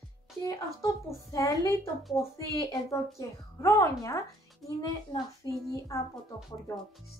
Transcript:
Και αυτό που θέλει, το ποθεί εδώ και χρόνια, είναι να φύγει από το χωριό της.